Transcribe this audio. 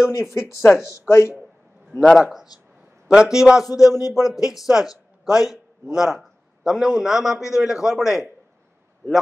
વાસુદેવની fix જ કઈ? નરક જ. પ્રતિવાસુદેવની પણ ફિક્સ જ કઈ? નરક. તમને હું નામ આપી દઉં એટલે ખબર પડે.